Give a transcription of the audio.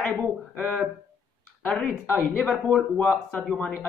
الريدز أي ليفربول، وساديو ماني.